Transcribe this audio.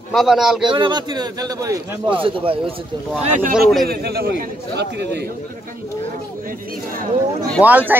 মাপা না আলগে হইছে তো ভাই, হইছে তো। বল চাই।